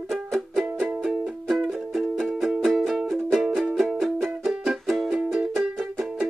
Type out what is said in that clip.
(no speech)